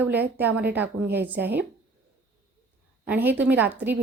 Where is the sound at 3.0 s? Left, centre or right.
Centre.